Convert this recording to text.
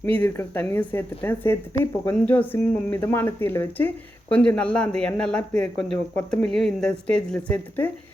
மீதி இருக்கிற தண்ணியும் சேர்த்துட்டேன். சேர்த்துட்டு இப்போ கொஞ்சம் மிதமான தீயில் வச்சு கொஞ்சம் நல்லா அந்த எண்ணெய்லாம் கொஞ்சம் கொத்தமல்லியும் இந்த ஸ்டேஜில் சேர்த்துட்டு.